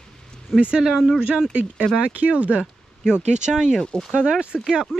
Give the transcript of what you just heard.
Mesela Nurcan evvelki yılda, yok geçen yıl o kadar sık yapmış.